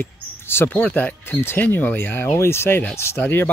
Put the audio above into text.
Support that continually. I always say that. Study your